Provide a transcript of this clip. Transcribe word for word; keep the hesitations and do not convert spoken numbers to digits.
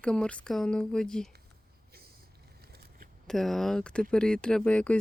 Морська воно в воді. Так, тепер її треба якось.